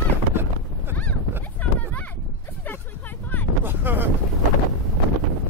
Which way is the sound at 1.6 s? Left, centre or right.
Left.